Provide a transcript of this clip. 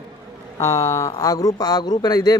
ಆ ಗ್ರೂಪ್ ಏನೋ ಇದೇ.